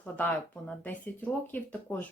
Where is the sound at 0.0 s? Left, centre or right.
Left.